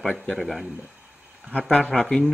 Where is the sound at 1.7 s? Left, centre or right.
Centre.